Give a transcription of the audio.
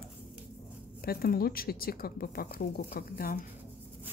Поэтому лучше идти как бы по кругу, когда.